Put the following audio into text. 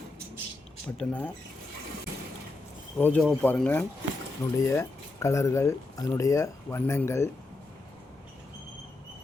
பட்டன. ரோஜாவை பாருங்கள், அதனுடைய கலர்கள், அதனுடைய வண்ணங்கள்.